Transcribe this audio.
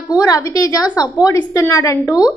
Raviteja support ఇస్తున్నాడంటూ.